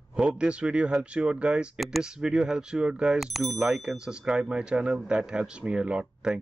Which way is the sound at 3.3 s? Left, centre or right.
Centre.